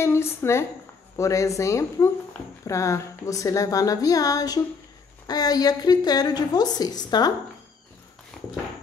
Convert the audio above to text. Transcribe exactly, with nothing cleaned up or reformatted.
Tênis, né? Por exemplo, pra você levar na viagem. Aí é critério de vocês, tá?